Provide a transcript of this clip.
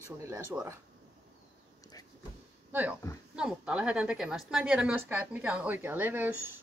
Suunnilleen suora. No joo, no mutta lähdetään tekemään. Sitten mä en tiedä myöskään, että mikä on oikea leveys.